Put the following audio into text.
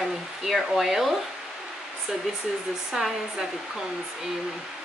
Hair oil. So this is the size that it comes in.